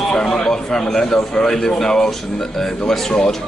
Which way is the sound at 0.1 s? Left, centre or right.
Centre.